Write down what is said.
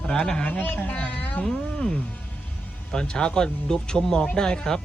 ร้านอาหารข้างๆตอนเช้าก็ดูชมหมอกได้ครับ